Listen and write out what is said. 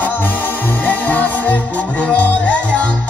Ella se cubrió de llanto.